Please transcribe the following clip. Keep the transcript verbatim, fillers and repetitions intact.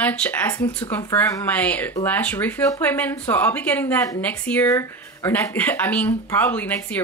Asking to confirm my lash refill appointment, so I'll be getting that next year, or not, I mean probably next year.